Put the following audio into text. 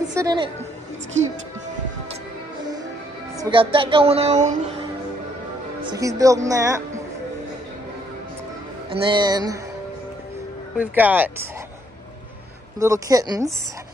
Sit in it. It's cute. So we got that going on. So he's building that. And then we've got little kittens.